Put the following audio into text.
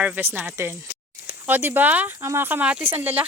Harvest natin. O, di ba? Ang mga kamatis ang lalaki.